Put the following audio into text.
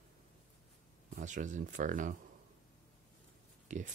Asura's Inferno. Gift.